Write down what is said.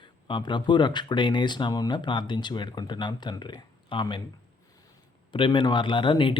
మా ప్రభు రక్షకుడైన యేసు నామమున ప్రార్థించి వేడుకుంటున్నాం తండ్రి, ఆమెన్. ప్రియమైన వారలారా, నేటి